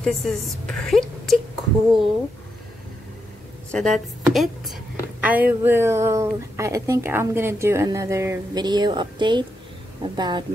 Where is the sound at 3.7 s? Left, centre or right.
Centre.